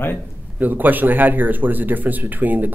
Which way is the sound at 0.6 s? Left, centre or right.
Right.